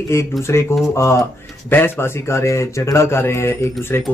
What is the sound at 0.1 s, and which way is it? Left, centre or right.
Speech, left.